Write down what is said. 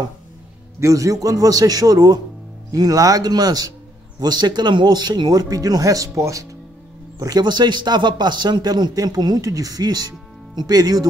Deus viu quando você chorou. Em lágrimas, você clamou ao Senhor pedindo resposta. Porque você estava passando por um tempo muito difícil, um período.